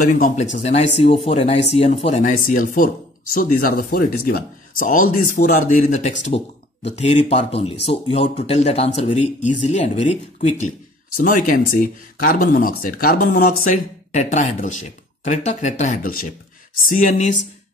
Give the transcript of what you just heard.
Complexes NiCO4, NiCN4, NiCl4. So these are the four it is given. So all these four are there in the textbook, the theory part only. So you have to tell that answer very easily and very quickly. So now you can see carbon monoxide. Carbon monoxide, tetrahedral shape. Correct? Tetrahedral shape. CN is